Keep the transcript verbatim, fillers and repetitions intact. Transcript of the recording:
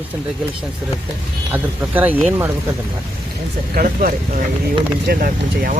Regulations ಇರುತ್ತೆ. ಅದ್ರ ಪ್ರಕಾರ ಏನು ಮಾಡ್ಬೇಕು ಅದನ್ನು ಮಾಡ್ತಾರೆ. ಏನು ಸರ್, ಕಳೆದ ಬಾರಿ ಆ, ಈ ಒಂದು ಇನ್ಸಿಡೆಂಟ್ ಆಗ ಮುಂಚೆ ಯಾವ.